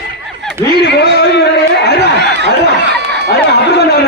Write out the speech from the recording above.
வீடு போக வரைக்கும். அதான் அதான் அதான் அப்படிதான்.